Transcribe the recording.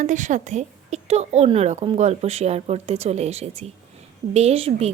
আপনাদের সাথে একটু অন্যরকম গল্প শেয়ার করতে চলে এসেছি। বেশ।